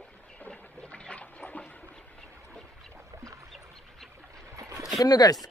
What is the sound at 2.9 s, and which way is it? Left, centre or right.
Boat, right.